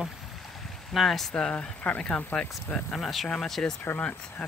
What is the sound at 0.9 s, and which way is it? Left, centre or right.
Speech, centre.